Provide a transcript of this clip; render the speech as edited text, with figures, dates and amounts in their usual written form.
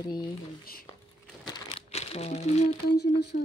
3, 4. Ito yata yung sinasabi.